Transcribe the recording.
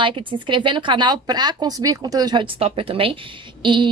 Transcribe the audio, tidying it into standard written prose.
Like, de se inscrever no canal pra consumir conteúdo de Heartstopper também. E